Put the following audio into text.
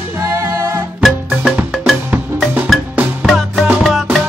Waka waka.